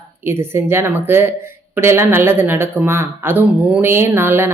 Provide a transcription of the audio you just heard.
இது செஞ்சால் நமக்கு இப்படியெல்லாம் நல்லது நடக்குமா? அதுவும் 3 நாளில்.